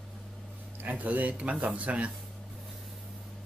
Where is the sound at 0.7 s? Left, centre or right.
Right.